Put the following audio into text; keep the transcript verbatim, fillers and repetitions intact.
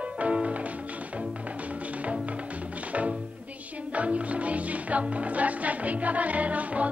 Gdy się do niej przybliży kto, zwłaszcza gdy kawalerom.